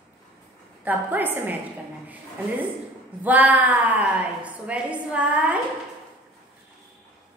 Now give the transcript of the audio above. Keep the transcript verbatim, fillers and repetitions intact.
तो आपको ऐसे मैच करना है। And this is Y. So where is Y?